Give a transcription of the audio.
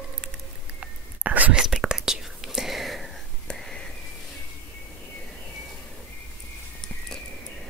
A sua expectativa.